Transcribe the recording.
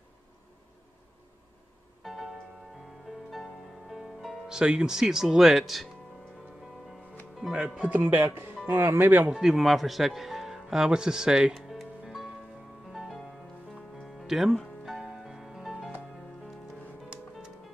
So you can see it's lit. I'm going to put them back. Well, maybe I will leave them off for a sec. What's this say? Dim?